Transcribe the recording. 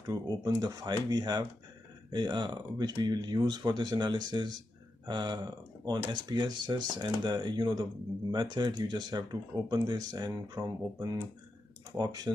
To open the file we have, which we will use for this analysis on SPSS, and you know the method. You just have to open this, and from open option.